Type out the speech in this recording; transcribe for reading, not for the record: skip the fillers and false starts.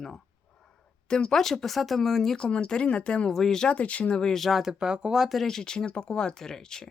Тим паче писати мені коментарі на тему виїжджати чи не виїжджати, пакувати речі чи не пакувати речі.